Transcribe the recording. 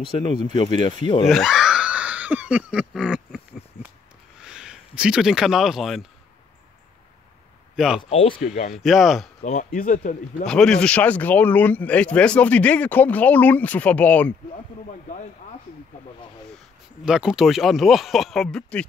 Sendung? Sind wir auf WDR 4 oder was? Zieht euch den Kanal rein. Ja. Das ist ausgegangen. Ja. Sag mal, ist es denn? Ich will Aber diese scheiß grauen Lunten, echt. Wer ist denn auf die Idee gekommen, graue Lunten zu verbauen? Ich will einfach nur meinen geilen Arsch in die Kamera halten. Da guckt euch an. Oh, bück dich.